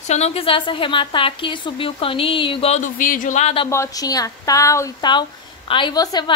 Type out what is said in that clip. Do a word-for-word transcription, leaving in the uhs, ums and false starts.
Se eu não quisesse arrematar aqui, subir o caninho, igual do vídeo lá da botinha tal e tal, aí você vai.